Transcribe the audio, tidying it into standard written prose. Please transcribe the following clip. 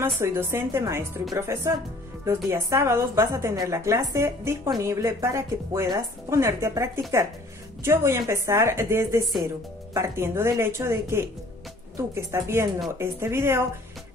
Soy docente, maestro y profesor. Los días sábados vas a tener la clase disponible para que puedas ponerte a practicar. Yo voy a empezar desde cero, partiendo del hecho de que tú que estás viendo este video